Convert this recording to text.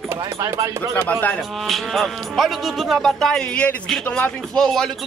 Vai, vai, vai. Outra batalha. Olha o Dudu na batalha e eles gritam lá vem flow. Olha o Dudu.